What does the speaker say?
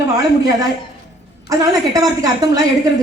வாழ முடியாதா? அதனால நான் கெட்ட வார்த்தைக்கு அர்த்தம்லாம் எடுக்கிறது.